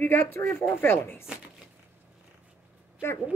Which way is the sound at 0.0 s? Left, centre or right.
Left.